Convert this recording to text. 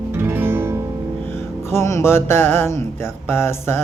คงบ่ต่างจากป่าช้า